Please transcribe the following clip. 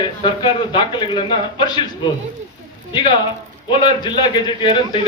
ಸರ್ಕಾರದ ದಾಖಲೆಗಳನ್ನ ಪರಿಶೀಲಿಸಬಹುದು. ಈಗ ಕೋಲಾರ ಜಿಲ್ಲಾ ಗೆಜೆಟಿಯರ್ ಅಂತ ಇದೆ.